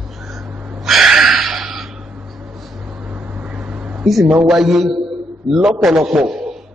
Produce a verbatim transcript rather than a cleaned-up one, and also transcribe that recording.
Ìsì máa ń wáyé lọ́pọ̀lọpọ̀.